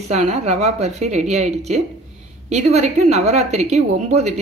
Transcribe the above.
Rava barfi ready ஆயிடுச்சு. இது வரைக்கும் நவராத்திரிக்கு 9.